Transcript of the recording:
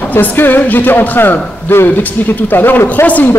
C'est ce que j'étais en train d'expliquer tout à l'heure, le crossing.